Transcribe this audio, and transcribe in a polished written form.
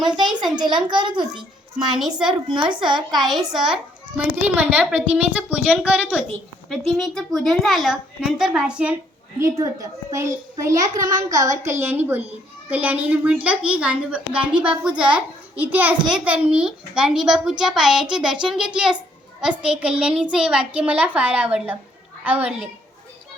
कोमलताई संचलन करत होती. Mane sir, Rupnar sir, Kale sir, मंत्रिमंडळ प्रतिमेचं पूजन करत होते. प्रतिमेचं पूजन झालं, नंतर भाषण घेत होतं. पहिल्या क्रमांकावर कल्याणी बोलली. कल्याणीने म्हटलं की गांधीबापू जर इथे असले तर मी गांधीबापूच्या पायाचे दर्शन घेतले असते. कल्याणीचं हे वाक्य मला फार आवडले.